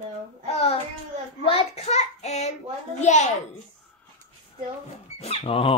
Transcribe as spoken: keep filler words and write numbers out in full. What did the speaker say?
Uh, Woodcut and yay. Still. Oh.